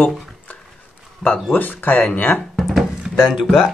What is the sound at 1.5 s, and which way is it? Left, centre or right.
Speech, left.